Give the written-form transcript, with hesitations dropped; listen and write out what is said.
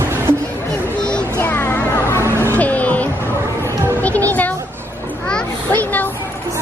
Chicken pizza. Okay. You can eat now. Huh? Wait now.